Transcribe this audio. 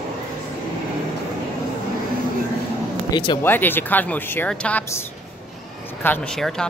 It's a what? Is it Kosmoceratops? It's a Kosmoceratops?